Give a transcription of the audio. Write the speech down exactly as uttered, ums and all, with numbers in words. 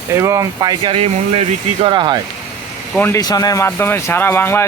এবং পাইকারি মূল্যে বিক্রি করা হয়। কন্ডিশনের মাধ্যমে সারা বাংলাদেশ।